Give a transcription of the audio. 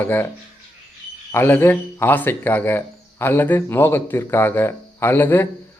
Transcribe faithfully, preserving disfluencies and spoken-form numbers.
அல்லது ஆசைக்காக அல்லது மோகத்திற்காக அல்லது.